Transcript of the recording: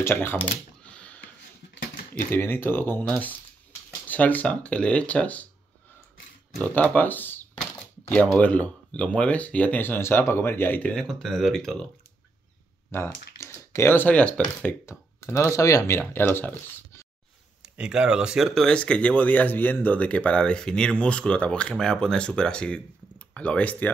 Echarle jamón. Y te viene todo con una salsa que le echas, lo tapas y a moverlo. Lo mueves y ya tienes una ensalada para comer ya. Y te viene con tenedor y todo. Nada. Que ya lo sabías, perfecto. Que no lo sabías, mira, ya lo sabes. Y claro, lo cierto es que llevo días viendo de que para definir músculo, tampoco es que me voy a poner súper así a lo bestia.